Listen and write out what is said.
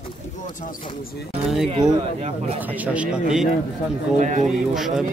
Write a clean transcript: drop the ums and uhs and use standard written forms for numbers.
Гов буқачаш қати, гов гов ёша.